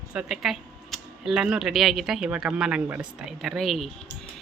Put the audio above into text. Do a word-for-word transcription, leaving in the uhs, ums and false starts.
ಸೌತೆಕಾಯಿ ಎಲ್ಲನೂ ರೆಡಿಯಾಗಿದೆ. ಇವಾಗ ಅಮ್ಮ ನಂಗೆ ಬಡಿಸ್ತಾ ಇದ್ದಾರೆ.